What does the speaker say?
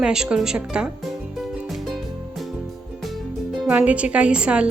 Mash करू शकता. वांग्याची काही साल.